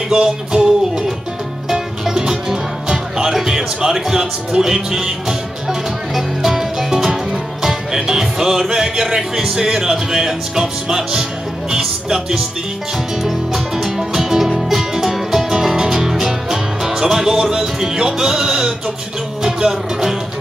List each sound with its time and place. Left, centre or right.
0.1 s music: right; by 8.7 s centre
8.7 s speech: centre
11.7 s music: centre